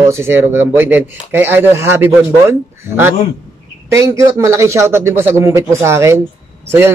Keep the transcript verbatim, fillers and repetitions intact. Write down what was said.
Si Zero Gagamboy. Then kay Idol Happy Bonbon. At thank you at malaking shoutout din po sa gumupit po sa akin. So yun.